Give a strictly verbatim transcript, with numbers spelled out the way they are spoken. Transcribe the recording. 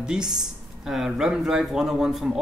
This uh, Rum Drive one oh one from